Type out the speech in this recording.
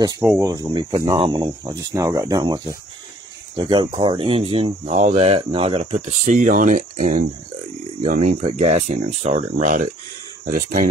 This four-wheeler is going to be phenomenal. I just now got done with the GoKart engine, all that. Now I got to put the seat on it and, you know what I mean, put gas in it and start it and ride it. I just painted.